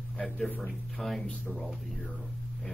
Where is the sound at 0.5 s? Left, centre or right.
Centre.